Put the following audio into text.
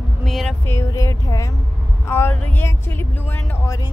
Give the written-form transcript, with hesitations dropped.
मेरा फेवरेट है। और ये actually blue and orange.